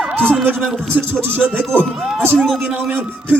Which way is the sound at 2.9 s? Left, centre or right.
Right.